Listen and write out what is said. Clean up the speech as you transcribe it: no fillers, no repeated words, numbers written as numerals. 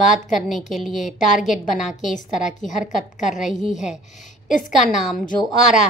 बात करने के लिए टारगेट बना के इस तरह की हरकत कर रही है। इसका नाम जो आ रहा।